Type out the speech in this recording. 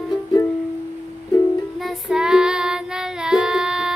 Na sana lang.